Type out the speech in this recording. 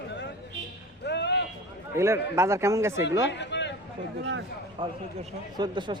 এগুলোর বাজার কেমন গেছে এগুলো? 1400।